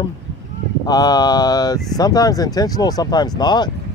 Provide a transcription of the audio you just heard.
Sometimes intentional, sometimes not.